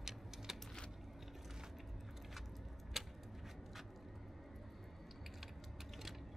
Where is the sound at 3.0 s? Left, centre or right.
Centre.